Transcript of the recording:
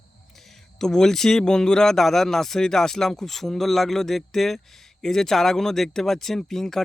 তো বলছি বন্ধুরা, দাদার নার্সারিতে আসলাম, খুব সুন্দর লাগলো দেখতে। এই যে চারাগুলো দেখতে পাচ্ছেন পিঙ্ক।